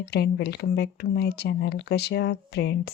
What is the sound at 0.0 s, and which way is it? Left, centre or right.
Speech, left.